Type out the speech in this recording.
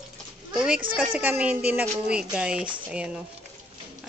2 weeks kasi kami hindi nag-uwi, guys. Ayan o.